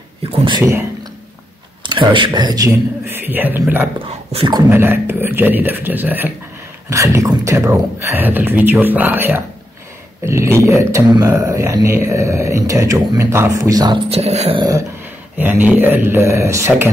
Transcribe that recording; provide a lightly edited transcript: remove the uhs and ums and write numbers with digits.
يكون فيه عشب هجين في هذا الملعب وفي كل ملاعب جديدة في الجزائر. نخليكم تتابعوا هذا الفيديو الرائع اللي تم يعني إنتاجه من طرف وزارة يعني السكن.